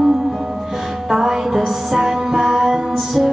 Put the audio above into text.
By the Sandman.